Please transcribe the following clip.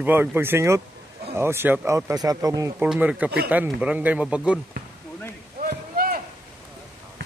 Pagsingot. Oh, shout out sa atong former kapitan, Barangay Mabagon.